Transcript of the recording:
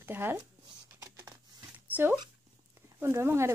Det här. Så. Undrar hur många det